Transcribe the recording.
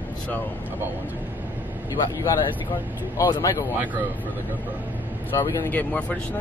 So I bought one too. You got an SD card too? Oh, the micro one. Micro for the GoPro. So are we gonna get more footage tonight?